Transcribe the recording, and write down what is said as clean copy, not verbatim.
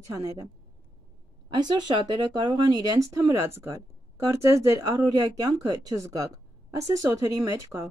Այսօր շատերը կարող են իրենց թմրած զգալ, կարծես ձեր առօրյա կյանքը չզգաք, ասես օդերի մեջ։